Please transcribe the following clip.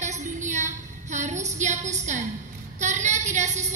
Dunia harus dihapuskan karena tidak sesuai.